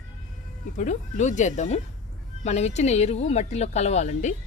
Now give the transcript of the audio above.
ఇప్పుడు లూజ్ చేద్దాము. మనం ఇచ్చిన ఎరువు మట్టిలో కలవాలండి.